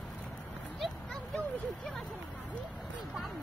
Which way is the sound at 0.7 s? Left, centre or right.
Centre.